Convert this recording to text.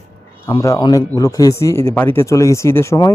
আমরা অনেকগুলো খেয়েছি, এই যে বাড়িতে চলে গেছি ঈদের সময়।